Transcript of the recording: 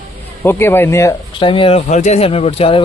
Okay ભાઈ, next time યાર ફરજિયાત હેલ્મેટ પહેરશે.